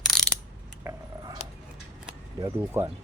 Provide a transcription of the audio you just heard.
เดี๋ยวดูก่อน